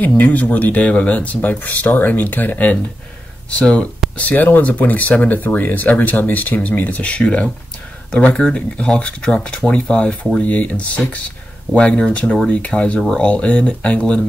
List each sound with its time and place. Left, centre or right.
0.2 s speech: left
4.2 s speech: left
7.2 s speech: centre